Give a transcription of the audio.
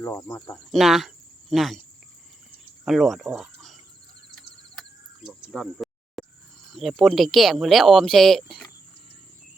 หลอดมาไต่ นะ นั่น มันหลอดออก หลอดดันไป แล้วป่นได้แกงพุ่นแหล้ว ออมใส่